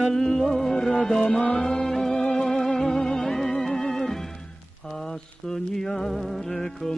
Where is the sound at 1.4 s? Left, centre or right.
Left.